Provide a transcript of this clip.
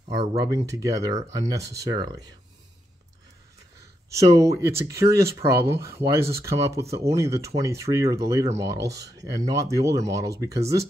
are rubbing together unnecessarily. So it's a curious problem. Why has this come up with only the 23 or the later models and not the older models? Because this